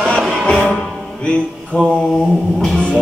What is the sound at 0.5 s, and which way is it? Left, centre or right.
Music, centre.